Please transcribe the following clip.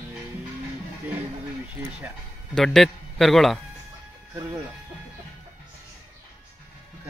ಇಷ್ಟೇ ಇದ್ರ ವಿಶೇಷ. ದೊಡ್ಡ ಕರ್ಗೋಳ. ಕರುಗಳು.